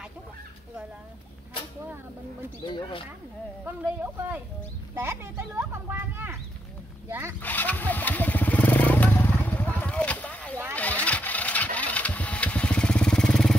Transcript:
Chút rồi là của bên chị. Đi Út ơi. Con đi Út ơi. Để đi tới lứa con qua nha. Dạ, con hơi chậm đi chút. Dạ. Dạ.